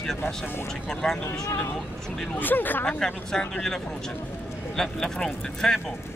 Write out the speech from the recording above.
A bassa voce, incurvandomi su di lui, accarezzandogli la fronte. Febo,